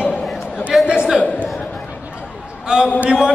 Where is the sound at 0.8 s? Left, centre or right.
Right.